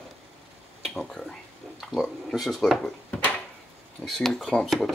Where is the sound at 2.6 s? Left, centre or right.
Left.